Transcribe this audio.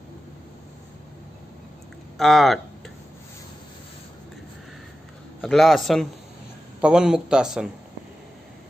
8। अगला आसन पवन मुक्तासन।